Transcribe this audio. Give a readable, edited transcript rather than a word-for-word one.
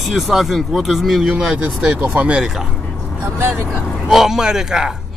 See something, what is mean United States of America? America. Oh, America!